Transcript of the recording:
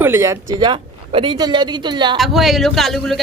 চলে যাচ্ছে, যা ওদিকে চল যা, ওদিকে চল যা। হয়ে গেলো আলুগুলোকে।